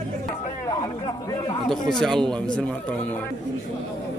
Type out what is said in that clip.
هادو خوتي على الله مازال ما عطاهم والو.